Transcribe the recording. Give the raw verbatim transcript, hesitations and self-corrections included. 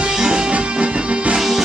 (no speech)